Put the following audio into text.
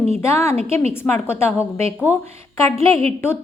ನಿಧಾನಕ್ಕೆ ಮಿಕ್ಸ್ ಮಾಡ್ಕೋತಾ ಹೋಗಬೇಕು. ಕಡಲೆ ಹಿಟ್ಟು.